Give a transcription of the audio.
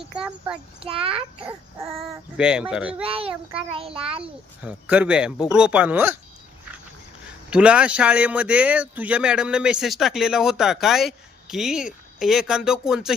कंपटात व्यायाम करायला. व्यायाम करायला आली. हं, कर व्यायाम बघ, रोप आणू हं. तुला शाळेमध्ये तुझ्या मॅडमनं मेसेज टाकलेला होता काय की एखादं कोणचं.